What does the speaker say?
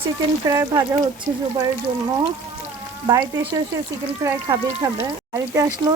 Chicken fry ভাজা হচ্ছে জোবাইয়ের জন্য। বাড়িতে এসে এসে চিকেন ফ্রাই খাবেই খাবে। বাড়িতে আসলেও।